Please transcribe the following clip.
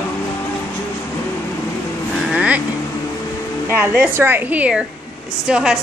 Alright. Now this right here still has